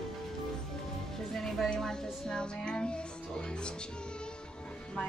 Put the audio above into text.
Does anybody want the snowman? My